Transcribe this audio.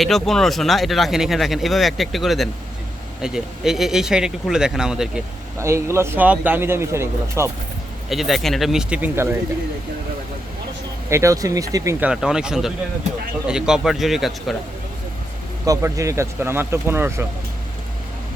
এটাও 1500 না? এটা রাখেন, এখানে রাখেন, এভাবে একটা একটা করে দেন। এই যে এই শাড়িটা একটু খুলে দেখেন আমাদেরকে। এইগুলো সব দামি দামি শাড়ি, এগুলো সব। এই যে দেখেন, এটা মিষ্টি পিঙ্ক কালার, এটা হচ্ছে মিষ্টি পিঙ্ক কালারটা অনেক সুন্দর। এই যে কপার জরি কাজ করা, কপার জরি কাজ করা, মাত্র 1500।